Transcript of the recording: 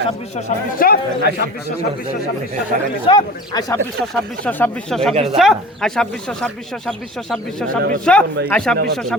2600, 2600, আর 2600, 2600, 2600, 2600, আর 2600, 2600, 2600, 2600, আর 2600, 2600, 2600, 2600, 2600, আর 2600।